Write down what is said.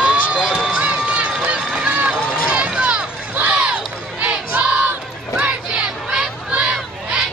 Blue and gold, virgin with blue and